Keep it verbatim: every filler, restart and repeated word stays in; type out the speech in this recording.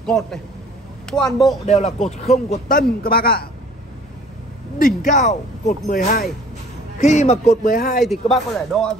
Cột này, toàn bộ đều là cột không, cột tân các bác ạ. Đỉnh cao cột mười hai. Khi mà cột mười hai thì các bác có thể đo.